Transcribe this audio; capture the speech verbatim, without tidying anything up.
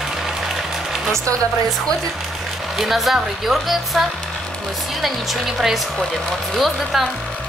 Ну что-то происходит. Динозавры дергаются, но сильно ничего не происходит. Вот звезды там.